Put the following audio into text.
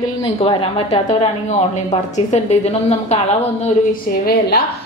നിങ്ങൾക്ക് വരാൻ പറ്റാത്തവരാണെങ്കിൽ online purchase ഉണ്ട്. ഇതിനൊന്നും നമുക്ക് അളവൊന്നും ഒരു വിഷയമേ അല്ല.